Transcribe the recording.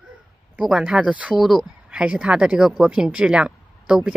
不管它的粗度还是它的这个果品质量都比较。